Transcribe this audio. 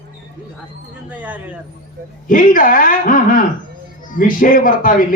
ಹಿಂಗ ಹಾ ಹಾ ವಿಷಯ ಬರ್ತಾವಿಲ್ಲಿ.